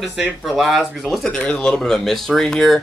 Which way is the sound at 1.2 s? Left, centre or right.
Centre.